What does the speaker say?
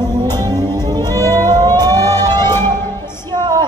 'Cause you're